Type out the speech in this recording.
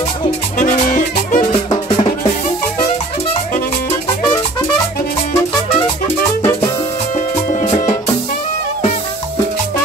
(no speech)